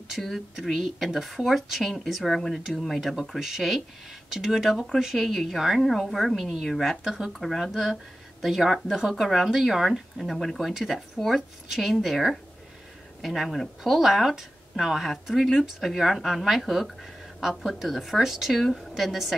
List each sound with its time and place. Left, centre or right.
0.2 s speech: centre